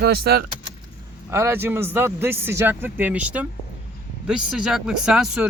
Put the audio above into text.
Arkadaşlar, aracımızda dış sıcaklık demiştim. Dış sıcaklık sensörü.